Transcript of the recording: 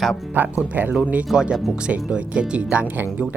ครับพระขุนแผนรุ่นนี้ก็จะปลุกเสกโดยเกจิดังแห่งยุค